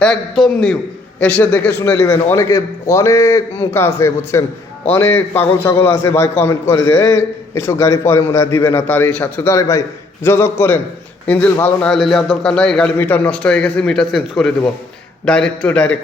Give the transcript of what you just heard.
একদম নিউ, এসে দেখে শুনে নেবেন। অনেকে অনেক মুখা আছে বুঝছেন, অনেক পাগল ছাগল আছে ভাই, কমেন্ট করে যে এসব গাড়ি পরে মনে হয় দিবে না তার এই 700। তারে ভাই যোগাযোগ করেন, ইঞ্জিন ভালো না হলে নেওয়ার দরকার নাই। গাড়ি মিটার নষ্ট হয়ে গেছে, মিটার চেঞ্জ করে দেবো, direct to direct.